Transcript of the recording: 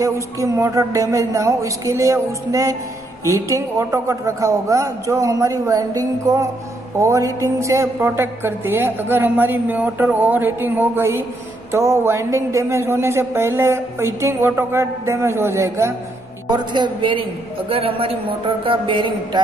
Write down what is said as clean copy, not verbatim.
उसकी motor damage ना हो, इसके लिए उसने heating auto cut रखा होगा जो हमारी वाइंडिंग को ओवर हीटिंग से प्रोटेक्ट करती है। अगर हमारी motor over heating हो गई तो वाइंडिंग डैमेज होने से पहले heating auto cut damage हो जाएगा। फोर्थ है बेरिंग। अगर हमारी मोटर का बेरिंग।